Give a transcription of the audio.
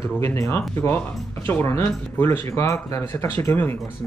들어오겠네요. 그리고 앞쪽으로는 보일러실과 그 다음에 세탁실 겸용인 것 같습니다.